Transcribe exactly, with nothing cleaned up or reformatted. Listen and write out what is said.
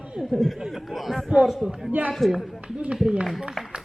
Спорту. Дякую. Дуже приємно.